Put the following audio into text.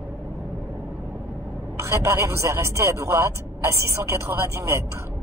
Préparez-vous à rester à droite, à 690 mètres.